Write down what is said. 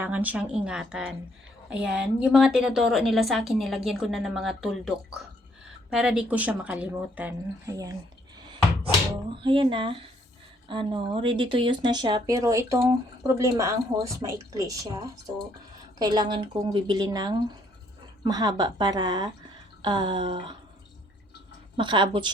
Siyang ingatan. Ayan, yung mga tinuturo nila sa akin, nilagyan ko na ng mga tuldok para di ko siya makalimutan. Ayan. So, ayan na. Ano, ready to use na siya. Pero itong problema, ang hose, maikli siya. So, kailangan kong bibili ng mahaba para makaabot siya.